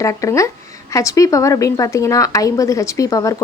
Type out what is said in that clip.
டிராக்டருங்க. HP power அப்படின்னு பார்த்தீங்கன்னா 50 HP power.